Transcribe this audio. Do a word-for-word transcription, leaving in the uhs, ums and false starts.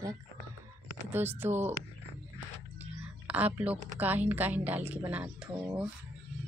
तो दोस्तों आप लोग काहिन काहिन डाल के बनात हो।